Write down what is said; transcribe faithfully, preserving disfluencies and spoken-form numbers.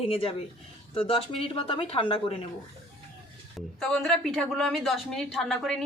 ভেঙে যাবে। তো দশ মিনিট মতো আমি ঠান্ডা করে নেব। তো বন্ধুরা, পিঠাগুলো আমি দশ মিনিট ঠান্ডা করে নিয়ে।